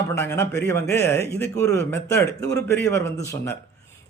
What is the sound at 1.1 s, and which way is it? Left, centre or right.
Speech, left.